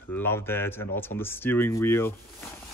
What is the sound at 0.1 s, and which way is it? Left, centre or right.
Speech, centre.